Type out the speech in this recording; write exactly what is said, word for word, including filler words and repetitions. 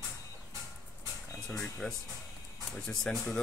Cancel request, which is sent to the